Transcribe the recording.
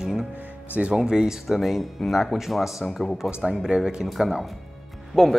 Vocês vão ver isso também na continuação que eu vou postar em breve aqui no canal. Bom,